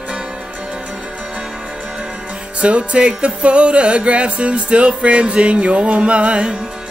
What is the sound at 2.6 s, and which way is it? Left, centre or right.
Music, right.